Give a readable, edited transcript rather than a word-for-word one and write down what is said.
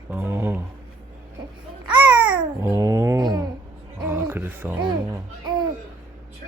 어. 어. 아, 그랬어.